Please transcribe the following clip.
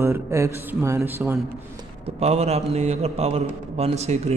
X minus 1। तो power आपने अगर पावर 1 से।